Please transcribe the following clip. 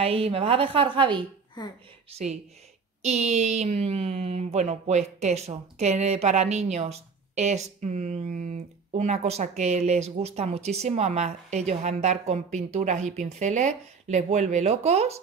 Ahí, ¿me vas a dejar, Javi? Sí. Y bueno, pues que eso, que para niños es una cosa que les gusta muchísimo, además ellos andar con pinturas y pinceles les vuelve locos.